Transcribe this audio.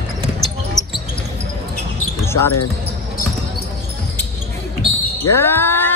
Good shot in. Yeah!